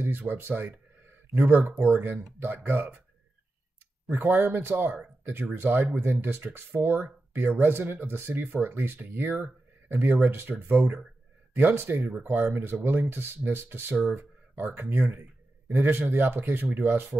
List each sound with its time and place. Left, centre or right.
0.0 s speech: right
4.2 s speech: right